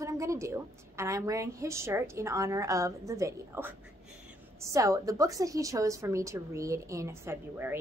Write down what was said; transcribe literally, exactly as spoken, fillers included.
What I'm gonna do, and I'm wearing his shirt in honor of the video. So the books that he chose for me to read in February.